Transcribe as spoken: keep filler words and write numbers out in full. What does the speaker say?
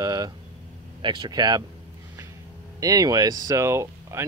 uh, extra cab. Anyways, so I